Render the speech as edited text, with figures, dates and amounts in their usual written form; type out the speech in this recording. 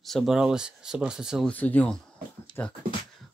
Собрался целый стадион. Так.